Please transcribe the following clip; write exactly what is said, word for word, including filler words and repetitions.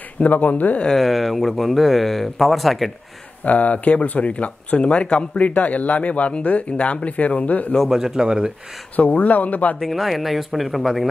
இந்த பக்கம் வந்து உங்களுக்கு வந்து power socket, cable சொருவிக்கலாம். So இந்த மாதிரி கம்ப்ளீட்டாக எல்லாமே வந்து இந்த ஆம்பிளிஃபையர் வந்து லோ பட்ஜெட்டில் வருது. ஸோ உள்ளே வந்து பார்த்தீங்கன்னா என்ன யூஸ் பண்ணியிருக்கோன்னு பார்த்தீங்கன்னா.